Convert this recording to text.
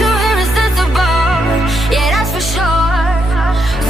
Irresistible, yeah, that's for sure.